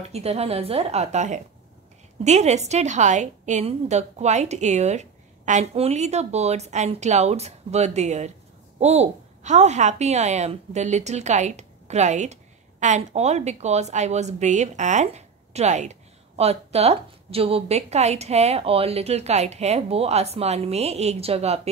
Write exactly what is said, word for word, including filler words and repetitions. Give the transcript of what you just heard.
की तरह नजर आता है। They rested high in the quiet air and only the birds and clouds were there. "Oh, how happy I am," the little kite cried, "and all because I was brave and tried." और तब जो वो big kite है और little kite है, वो आसमान में एक जगह पे।